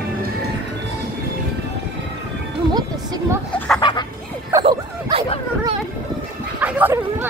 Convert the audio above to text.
What the Sigma? I gotta run. I gotta run.